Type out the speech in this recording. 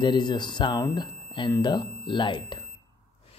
There is a sound and the light.